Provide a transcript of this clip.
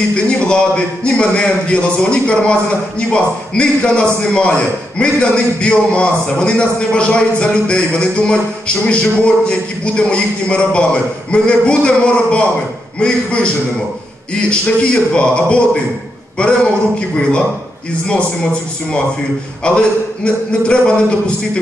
Ні влади, ні мене, Андрія Лозового, ні Кармазіна, ні вас. Них для нас немає. Ми для них біомаса. Вони нас не вважають за людей. Вони думають, що ми животні, які будемо їхніми рабами. Ми не будемо рабами, ми їх виженемо. І шляхи є два, або один. Беремо в руки вила і зносимо цю всю мафію, але не треба не допустити.